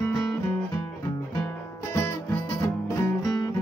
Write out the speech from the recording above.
(no speech)